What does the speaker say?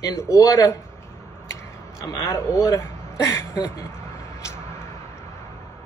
In order. I'm out of order.